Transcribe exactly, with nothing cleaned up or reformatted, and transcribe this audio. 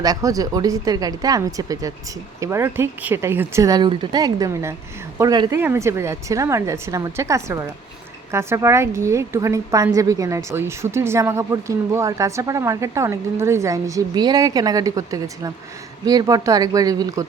দেখো যে অরিজিতের গাড়িতে আমি চেপে যাচ্ছি, এবারও ঠিক সেটাই হচ্ছে, তার উল্টোটা একদমই না। ওর গাড়িতেই আমি চেপে যাচ্ছিলাম আর যাচ্ছিলাম হচ্ছে কাঁচরাপাড়া। কাঁচরাপাড়ায় গিয়ে একটুখানি পাঞ্জাবি কেনার, ওই সুতির জামা কাপড় কিনবো। আর কাঁচরাপাড়া মার্কেটটা অনেকদিন ধরেই যাইনি, সেই বিয়ের আগে কেনাকাটি করতে গেছিলাম, বিয়ের পর তো আরেকবার রিভিল করতে।